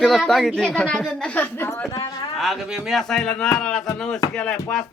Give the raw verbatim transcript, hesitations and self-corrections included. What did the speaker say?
तिला सांगितली. अग मी मेसायला नारळाचा नवस केलाय पाच.